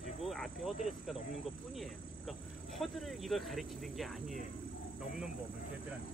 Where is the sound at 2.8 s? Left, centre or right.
Centre.